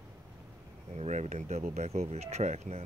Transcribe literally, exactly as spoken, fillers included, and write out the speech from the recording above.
And the rabbit then double back over his tracks now.